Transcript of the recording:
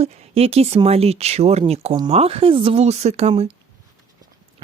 Якісь малі чорні комахи з вусиками.